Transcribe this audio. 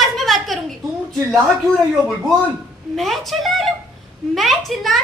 में बात करूंगी। तुम चिल्ला क्यों रही हो बुलबुल? मैं चिल्ला रही हूँ? मैं चिल्ला।